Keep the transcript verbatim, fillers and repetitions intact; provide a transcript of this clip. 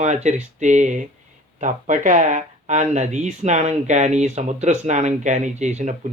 ఆచరిస్తే తప్పక ఆ నదీ స్నానం కానీ సముద్ర స్నానం కానీ చేసిన పుణ్యం.